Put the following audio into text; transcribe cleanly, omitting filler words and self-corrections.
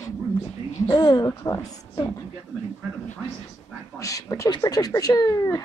Ugh, look how I spit. Spritzer, spritzer, spritzer.